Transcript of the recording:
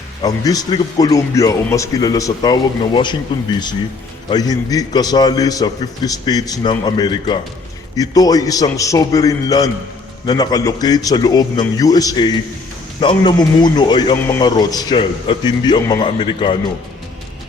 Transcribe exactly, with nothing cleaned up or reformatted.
Ang District of Columbia o mas kilala sa tawag na Washington D C ay hindi kasali sa fifty states ng Amerika. Ito ay isang sovereign land na nakalocate sa loob ng U S A na ang namumuno ay ang mga Rothschild at hindi ang mga Amerikano.